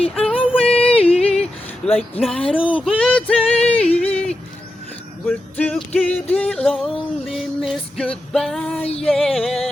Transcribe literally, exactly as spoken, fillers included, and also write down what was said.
Away like night over day. We're to get the loneliness goodbye, yeah.